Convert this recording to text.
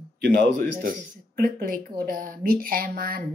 Genau so ist das. Ist glücklich oder mit Ehemann.